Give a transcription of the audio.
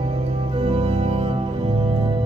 (no speech)